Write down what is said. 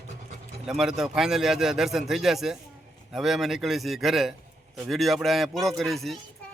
એટલે અમારે તો ફાઇનલી આજે દર્શન થઈ જશે. હવે અમે નીકળીએ છીએ ઘરે. તો વિડીયો આપણે અહીંયા પૂરો કરીએ છીએ.